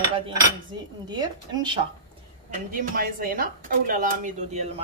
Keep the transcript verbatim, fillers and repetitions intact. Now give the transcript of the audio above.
وغادي ندير نشا، عندي مايزينا اولا l'amidon ديال.